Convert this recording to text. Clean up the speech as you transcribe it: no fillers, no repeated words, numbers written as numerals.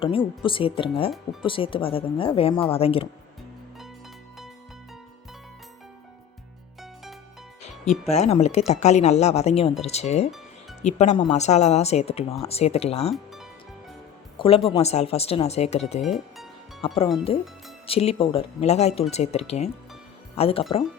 உடனே உப்பு சேர்த்துருங்க. உப்பு சேர்த்து வதக்குங்க, வேகமாக வதங்கிரும். இப்போ நம்மளுக்கு தக்காளி நல்லா வதங்கி வந்துருச்சு. இப்போ நம்ம மசாலாலாம் சேர்த்துக்கலாம். குழம்பு மசால் ஃபஸ்ட்டு நான் சேர்க்குறது. அப்புறம் வந்து சில்லி பவுடர் மிளகாய் தூள் சேர்த்துருக்கேன். அதுக்கப்புறம்